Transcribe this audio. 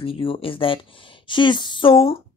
Video is that she's so